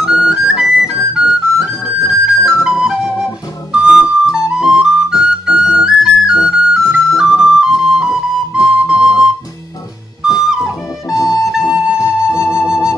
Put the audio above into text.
(no speech)